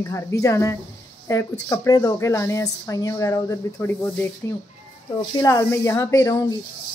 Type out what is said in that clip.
घर भी जाना है, कुछ कपड़े धो के लाने हैं, सफाइयाँ वगैरह उधर भी थोड़ी बहुत देखती हूँ। तो फ़िलहाल मैं यहाँ पे रहूँगी।